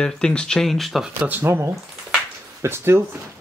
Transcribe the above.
Things change, that's normal. But still,